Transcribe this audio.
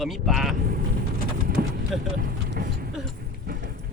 ก็มีปลา